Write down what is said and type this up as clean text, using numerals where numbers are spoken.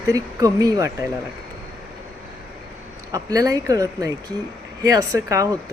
तरी कमी वाटायला लागतं. आपल्यालाही कळत नाही की हे असं का होतं.